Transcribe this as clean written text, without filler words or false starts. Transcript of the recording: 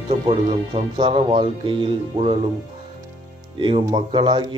வருத்தப்படுதும் சம்சார வாழ்க்கையில் உழலும் மக்களாகிய.